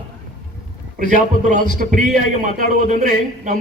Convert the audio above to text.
ಪ್ರಜಾಪತಿರು ಆದಷ್ಟು ಫ್ರೀಯಾಗಿ ಮಾತಾಡುವುದಂದ್ರೆ ನಮ್ಮ.